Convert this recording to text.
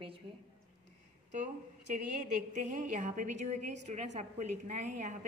Page पे। तो चलिए देखते हैं, यहाँ पे भी जो है कि स्टूडेंट्स आपको लिखना है। यहाँ पे।